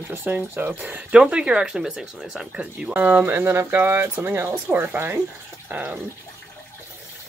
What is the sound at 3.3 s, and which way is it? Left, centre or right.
Speech, right.